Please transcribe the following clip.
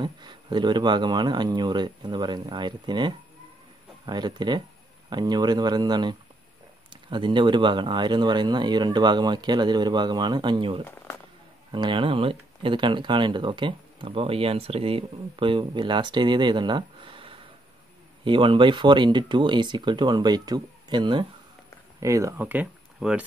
അതിലൊരു ഭാഗമാണ് 500 എന്ന് പറയുന്നത്. ആയിരത്തിലെ 500 എന്ന് പറയുന്നതാണ് അതിൻ്റെ ഒരു ഭാഗമാണ്. 1000 എന്ന് പറയുന്ന ഈ രണ്ട് ഭാഗമാക്കിയാൽ അതിലൊരു ഭാഗമാണ് 500. അങ്ങനെയാണ് നമ്മൾ ഇത് കാണേണ്ടത്. ഓക്കെ, അപ്പോൾ ഈ ആൻസർ ഈ ഇപ്പോൾ ലാസ്റ്റ് എഴുതിയത് എഴുതണ്ട. ഈ 1/4 into 2 is equal to 1/2 എന്ന് എഴുതാം. Okay, words.